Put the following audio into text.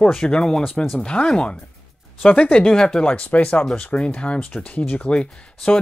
You're going to want to spend some time on them. So I think they do have to like space out their screen time strategically so it